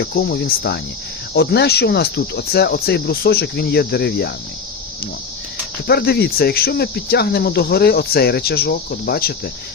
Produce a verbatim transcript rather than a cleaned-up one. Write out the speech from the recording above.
Якому він стані. Одне, що у нас тут, оце, оцей брусочок, він є дерев'яний. От. Тепер дивіться, якщо ми підтягнемо догори оцей рычажок, от бачите,